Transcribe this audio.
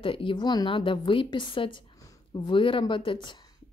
Его надо выписать, выработать.